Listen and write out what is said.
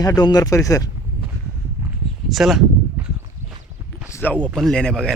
हा डोंगर परिसर. चला जाऊ आपण लेण्या बघायला.